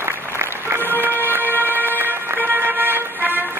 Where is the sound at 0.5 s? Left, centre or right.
Right.